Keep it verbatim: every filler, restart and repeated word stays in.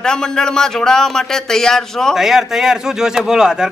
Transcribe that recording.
મંડળમાં જોડાવા માટે તૈયાર છો? તૈયાર તૈયાર. શું જોશે બોલો? આધાર.